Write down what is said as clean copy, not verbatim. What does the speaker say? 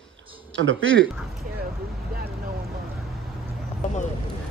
Undefeated. Caribou, you gotta know I'm up. I'm up.